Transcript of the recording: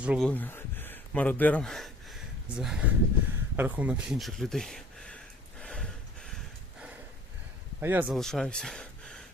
Зробленим мародером за рахунок інших людей. А я залишаюся.